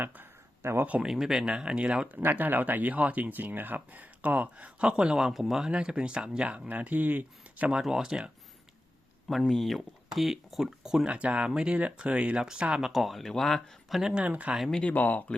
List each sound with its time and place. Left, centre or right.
0.6 s speech: right
1.0 s speech: centre
1.5 s speech: centre
2.1 s speech: right; by 5.7 s centre
5.7 s speech: centre
6.7 s speech: right
7.8 s speech: centre
9.5 s speech: centre
11.0 s speech: right
12.9 s speech: centre
14.0 s speech: centre
14.3 s speech: right
14.8 s speech: left